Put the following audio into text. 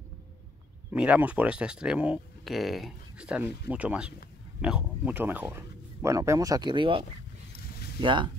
Miramos por este extremo que están mucho mejor. Bueno, vemos aquí arriba ya.